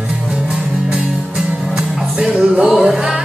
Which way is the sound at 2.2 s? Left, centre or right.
Centre.